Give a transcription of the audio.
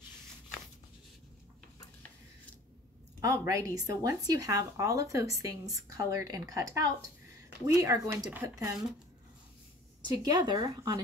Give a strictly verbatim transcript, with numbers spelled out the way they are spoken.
Alrighty, so once you have all of those things colored and cut out, we are going to put them together on a